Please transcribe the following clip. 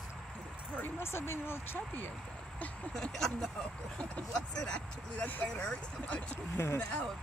It hurt. You must have been a little chubbier then. No, it wasn't actually. That's why it hurts so much now.